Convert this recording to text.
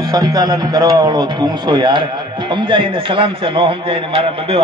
સંચાલન કરવા વાળો તું છો યાર. સમજાય એને સલામ છે, ન સમજાય એને મારા બબે.